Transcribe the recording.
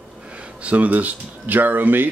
Some of this gyro meat.